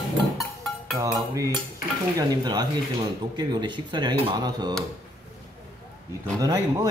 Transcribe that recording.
자, 우리 시청자님들 아시겠지만 도깨비 원래 식사량이 많아서 이 든든하게 먹어야.